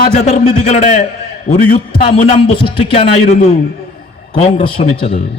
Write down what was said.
നിർമ്മിതികളുടെ ഒരു യുദ്ധ മുനമ്പ് സൃഷ്ടിക്കാനായിരുന്നു കോൺഗ്രസ് ശ്രമിച്ചത്.